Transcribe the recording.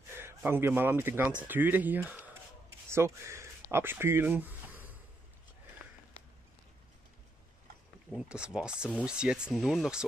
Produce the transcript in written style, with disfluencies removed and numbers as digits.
Fangen wir mal an mit den ganzen Türen hier. So, abspülen. Und das Wasser muss jetzt nur noch so